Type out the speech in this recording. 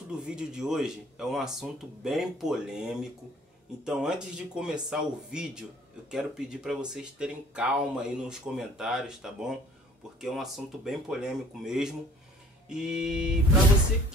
Do vídeo de hoje é um assunto bem polêmico. Então, antes de começar o vídeo, eu quero pedir para vocês terem calma aí nos comentários, tá bom? Porque é um assunto bem polêmico mesmo. E para você